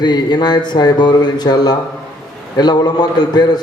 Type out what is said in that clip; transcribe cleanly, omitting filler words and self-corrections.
இனாயத் சாஹிப் அவர்கள் இன்ஷா அல்லாஹ் எல்லா உலமாக்கள் பேரை.